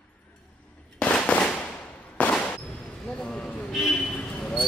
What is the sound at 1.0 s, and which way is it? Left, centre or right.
Firecracker, centre.